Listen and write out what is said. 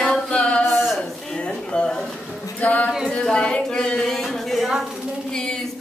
Love. And love. Dr. Lincoln. He's